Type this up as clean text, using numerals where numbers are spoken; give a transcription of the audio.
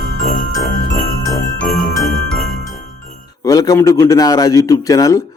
Welcome to Gunti Nagaraju YouTube channel.